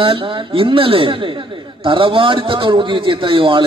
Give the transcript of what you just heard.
ഇന്നലെ തറവാടിത്തത്തോടുകൂടി ജീവിച്ച എത്രയോ ആളുകൾ.